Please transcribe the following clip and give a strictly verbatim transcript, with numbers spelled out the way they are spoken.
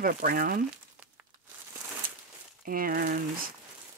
A brown, and